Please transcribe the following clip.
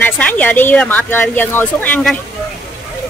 Sáng giờ đi mệt rồi, bây giờ ngồi xuống ăn coi.